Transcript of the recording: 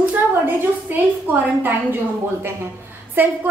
दूसरा वर्ड है जो सेल्फ क्वारंटाइन जो हम बोलते हैं। सेल्फ।